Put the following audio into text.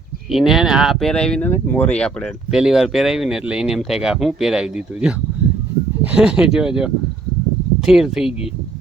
એને હે ને આ પહેરાવીને ને મોરી આપણે પહેલી વાર પહેરાવી ને એટલે એને એમ થાય કે આ હું પહેરાવી દીધું. જો જો જો, થીર થઈ ગઈ.